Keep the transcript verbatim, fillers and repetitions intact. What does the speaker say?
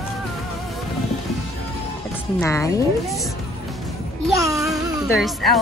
It's nice. Yeah. There's